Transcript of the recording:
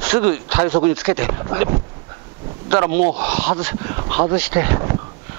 すぐ体側につけて、だからもう外して。